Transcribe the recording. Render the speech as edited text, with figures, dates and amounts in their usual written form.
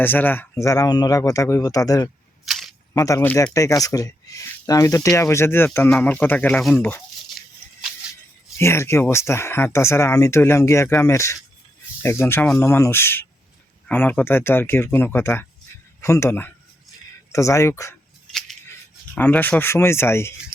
এছাড়া যারা অন্যরা কথা কইব তাদের মাথার মধ্যে একটাই কাজ করে, আমি তো টিয়া পয়সা দিয়ে যেতাম না, আমার কথা কেলা শুনবো, এই আর কি অবস্থা। আর তাছাড়া আমি তো হইলাম গিয়া গ্রামের একজন সামান্য মানুষ, আমার কথায় তো আর কেউ কোনো কথা শুনতো না। তো যাই হোক, আমরা সব সময় চাই।